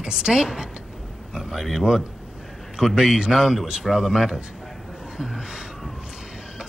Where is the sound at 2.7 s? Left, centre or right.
Centre.